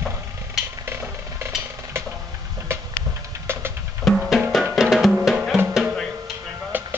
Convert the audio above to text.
1, 2, 1, 2, 3. Yep, second, 35.